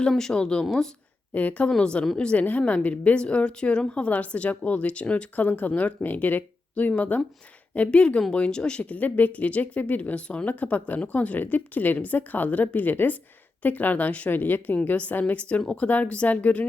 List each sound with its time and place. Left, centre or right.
0.1 s speech: centre
1.3 s speech: left
1.8 s a woman's voice: centre
7.9 s a woman's voice: left
8.8 s speech: left
14.3 s a woman's voice: left